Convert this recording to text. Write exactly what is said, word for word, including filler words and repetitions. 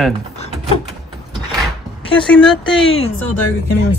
Can't see nothing. It's so dark we can't even